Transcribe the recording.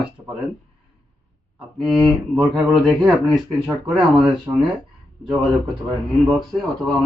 আসতে পারেন। আপনি বোরখাগুলো দেখে আপনি স্ক্রিনশট করে আমাদের সঙ্গে যোগাযোগ করতে পারেন ইনবক্সে অথবা।